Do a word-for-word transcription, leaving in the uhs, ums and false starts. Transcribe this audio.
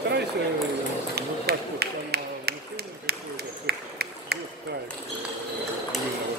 Старайся, ну как-то самовнушение какое-то, что есть кайф именно.